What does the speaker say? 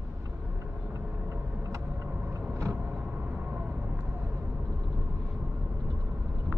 (no speech)